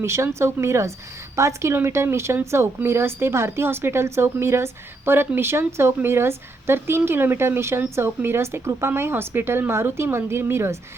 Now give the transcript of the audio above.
Mission चौक Miraj, 5 kilometre mission चौक मिरज ते Bharti hospital चौक मिरज, परत mission चौक मिरज, तर 3 किलोमीटर मिशन चौक मिरज ते कृपामाई हॉस्पिटल मारुती मंदिर मिरज.